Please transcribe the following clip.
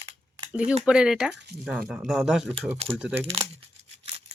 দেখি উপরের এটা। দা দা দা দা, খুলতে থাকে।